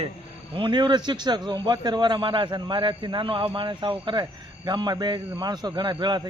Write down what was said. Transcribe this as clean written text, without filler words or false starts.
હું નિવૃત્ત શિક્ષક છું, હું 72 વર્ષ મારા છે અને મારાથી નાનો આવો માણસ આવો કરે, ગામમાં બે માણસો ઘણા ભેળા થઈ.